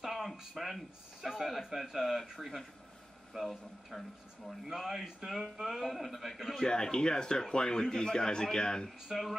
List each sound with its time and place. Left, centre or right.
0.0 s a sound: centre
0.4 s speech: centre
4.5 s speech: centre
6.6 s speech: left